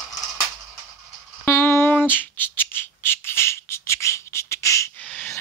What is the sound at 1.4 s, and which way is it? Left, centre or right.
Squawk, left.